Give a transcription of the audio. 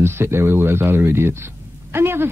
And sit there with all those other idiots. And the other